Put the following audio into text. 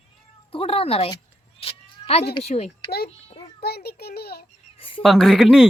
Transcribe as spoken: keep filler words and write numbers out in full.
तू कुठं राहणार आहे? आजी कशी होय? पांघरीकडनी.